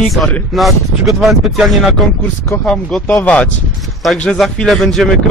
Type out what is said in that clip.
Sorry. Przygotowany specjalnie na konkurs Kocham Gotować. Także za chwilę będziemy.